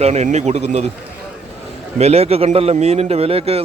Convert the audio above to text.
ആണ് എണ്ണി കൊടുക്കുന്നത്. വിലയൊക്കെ കണ്ടല്ലോ, മീനിന്റെ വിലയൊക്കെ.